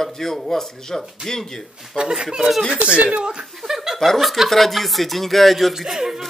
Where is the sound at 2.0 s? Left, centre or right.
Right.